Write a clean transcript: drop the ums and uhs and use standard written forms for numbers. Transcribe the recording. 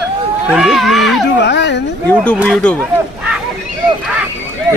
ఏంది? మీ యూట్యూబా ఏంది? యూట్యూబ్.